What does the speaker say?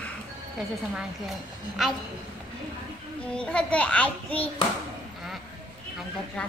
这是什么 ice cream？喝个 ice cream。啊，韩国。